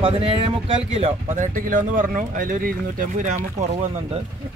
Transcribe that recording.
17.75 kilo, 18 kilo എന്ന് പറഞ്ഞു. അതിലൊരു 250 ഗ്രാം കുറവ് വന്നിട്ടുണ്ട്.